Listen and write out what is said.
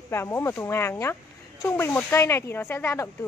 vào mỗi một thùng hàng nhá. Trung bình một cây này thì nó sẽ dao động từ